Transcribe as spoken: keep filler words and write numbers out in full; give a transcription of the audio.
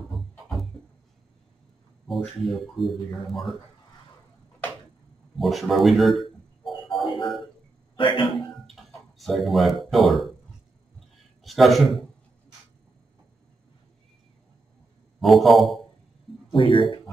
Motion to approve the earmark. Motion by Weidrich, Second. second by Pillar. Discussion? Roll call? Weidrich.